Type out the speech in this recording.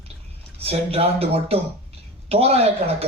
சென்ற ஆண்டு மட்டும் தோராய கணக்கு.